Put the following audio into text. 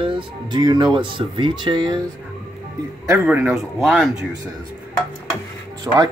Do you know what ceviche is? Everybody knows what lime juice is. So I